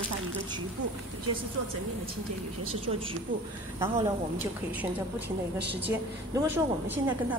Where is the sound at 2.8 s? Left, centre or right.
Centre.